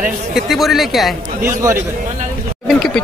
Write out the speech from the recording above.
कितनी बोरी लेके आए? 20 बोरी। सोयाबीन की।